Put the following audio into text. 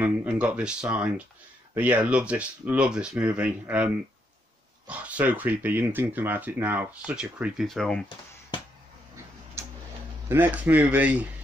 And got this signed. But yeah, love this movie. Oh, so creepy. Even thinking about it now, such a creepy film. The next movie.